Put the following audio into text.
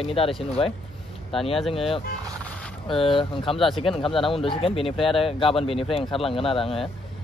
दारैसो नुबाय। दानिया जोङो ओंखाम जासिगोन, ओंखाम जाना उन्दुसिगोन। बेनिफ्राय आरो गाबोन बेनिफ्राय ओंखारलांगोन आरो आङो।